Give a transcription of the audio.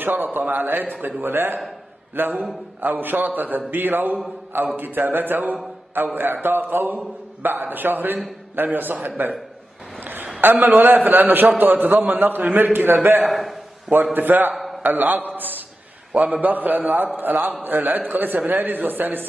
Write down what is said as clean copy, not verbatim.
شرط مع العتق الولاء له أو شرط تدبيره أو كتابته أو اعتاقه بعد شهر لم يصح البيع. أما الولاء فلأن شرطه يتضمن نقل الملك إلى البائع وارتفاع العقد، وأما الباقي فلأن العتق ليس بنافذ. والثاني.